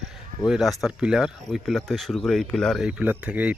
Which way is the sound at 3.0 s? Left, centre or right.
Centre.